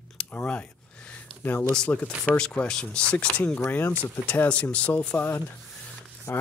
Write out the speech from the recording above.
All right, now let's look at the first question. 16 grams of potassium sulfide. All